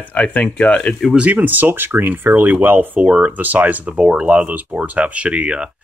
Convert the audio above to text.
I think it was even silkscreened fairly well for the size of the board. A lot of those boards have shitty